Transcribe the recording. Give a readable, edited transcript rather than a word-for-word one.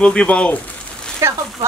बोलती पाओ। क्या।